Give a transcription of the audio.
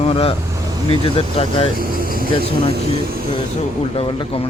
তোমরা নিজেদের টাকায় গেছো নাকি, তো এসব উল্টাপাল্টা কমেন্ট।